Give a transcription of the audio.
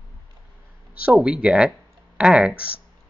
So we get x.